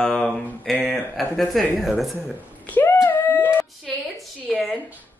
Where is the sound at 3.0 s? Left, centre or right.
Left.